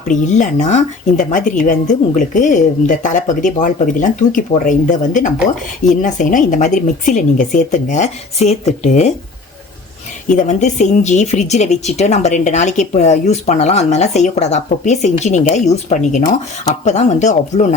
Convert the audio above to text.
அப்படி இல்லைன்னா இந்த மாதிரி வந்து உங்களுக்கு இந்த தலைப்பகுதி வால் பகுதியெலாம் தூக்கி போடுற இந்த வந்து நம்ம என்ன செய்யணும், இந்த மாதிரி மிக்சியில் நீங்கள் சேர்த்துங்க. சேர்த்துட்டு இதை வந்து செஞ்சு ஃப்ரிட்ஜில் வச்சுட்டு நம்ம 2 நாளைக்கு இப்போ யூஸ் பண்ணலாம். அந்த மாதிரிலாம் செய்யக்கூடாது. அப்பப்பயே செஞ்சு நீங்கள் யூஸ் பண்ணிக்கணும். அப்போ தான் வந்து அவ்வளோ.